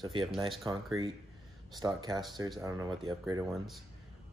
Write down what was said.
So if you have nice concrete, stock casters, I don't know what the upgraded ones.